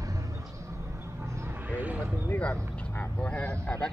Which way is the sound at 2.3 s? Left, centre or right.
Left.